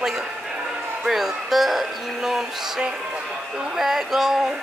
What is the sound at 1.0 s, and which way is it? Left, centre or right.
Speech, centre.